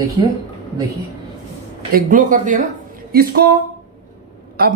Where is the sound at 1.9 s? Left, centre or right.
Right.